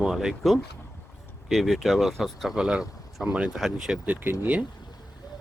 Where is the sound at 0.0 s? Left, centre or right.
Centre.